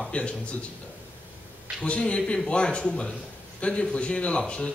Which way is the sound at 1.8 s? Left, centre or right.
Left.